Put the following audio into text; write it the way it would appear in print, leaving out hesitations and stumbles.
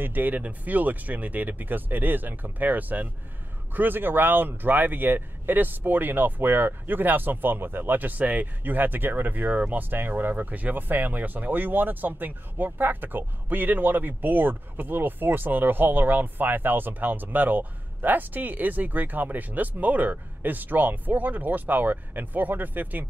Dated and feel extremely dated because it is in comparison. Cruising around, driving it, it is sporty enough where you can have some fun with it. Let's just say you had to get rid of your Mustang or whatever because you have a family or something, or you wanted something more practical, but you didn't want to be bored with a little four-cylinder hauling around 5,000 pounds of metal. The ST is a great combination. This motor is strong, 400 horsepower and 415